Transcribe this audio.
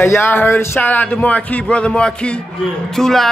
Y'all heard it. Shout out to Marquis, brother Marquis. Yeah. Two Live.